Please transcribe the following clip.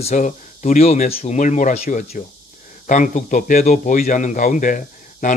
두려움에 숨을 몰아쉬었죠. 강둑도 배도 보이지 않는 가운데 나는